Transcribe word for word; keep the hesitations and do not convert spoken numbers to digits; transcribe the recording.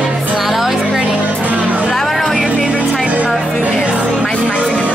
It's not always pretty, but I wanna know what your favorite type of food is. Mine's Mexican.